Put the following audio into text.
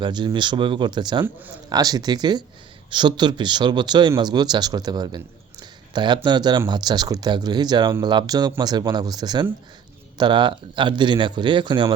আর যদি মিশ্রভাবে করতে চান 80 থেকে 70 পিস সর্বোচ্চ এই মাছগুলো চাষ করতে পারবেন। তাই আপনারা যারা মাছ চাষ করতে আগ্রহী, যারা লাভজনক মাছের পোনা খুঁজতেছেন, তারা আর দেরি না করে এখনই আমাদের।